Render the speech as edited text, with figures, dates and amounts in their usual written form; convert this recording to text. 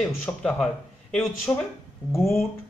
উৎসবটা হয়। এই উৎসবে গুড়।